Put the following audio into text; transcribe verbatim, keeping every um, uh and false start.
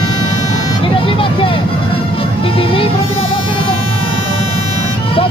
Κύριε Δήμαρχε, την τιμή πρέπει να δώσετε το...